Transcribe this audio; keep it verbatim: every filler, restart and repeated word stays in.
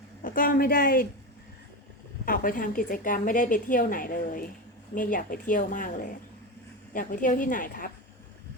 แล้วก็ไม่ได้ ออกไปทำกิจกรรมไม่ได้ไปเที่ยวไหนเลย เมฆอยากไปเที่ยวมากเลย อยากไปเที่ยวที่ไหนครับ?